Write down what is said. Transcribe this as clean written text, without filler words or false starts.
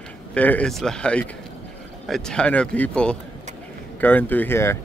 There is like a ton of people going through here.